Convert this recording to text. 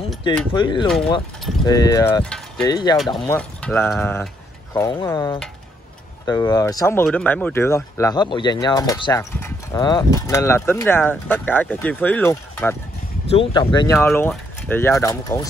Chi phí luôn á thì chỉ dao động á là khoảng từ 60 đến 70 triệu thôi là hết một giàn nho một sào. Đó, nên là tính ra tất cả cái chi phí luôn mà xuống trồng cây nho luôn á thì dao động khoảng.